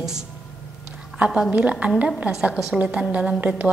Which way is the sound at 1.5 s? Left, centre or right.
Centre.